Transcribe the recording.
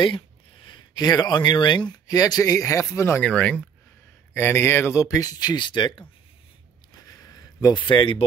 He had an onion ring. He actually ate half of an onion ring. And he had a little piece of cheese stick. Little fatty boy.